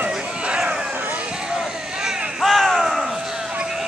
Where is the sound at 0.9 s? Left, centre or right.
Right.